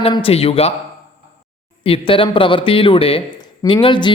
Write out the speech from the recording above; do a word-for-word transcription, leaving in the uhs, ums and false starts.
ചെയ്യുക. ഇത്തരം പ്രവൃത്തിയിലൂടെ നിങ്ങൾ.